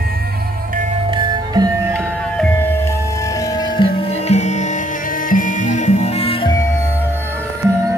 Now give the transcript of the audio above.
(no speech)